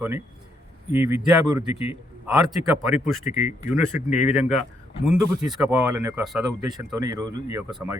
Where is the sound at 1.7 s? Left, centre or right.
Left.